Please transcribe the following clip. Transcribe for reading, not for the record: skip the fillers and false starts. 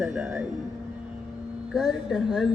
सराई। कर टहल।